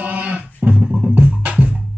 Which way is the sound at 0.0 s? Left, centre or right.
Right.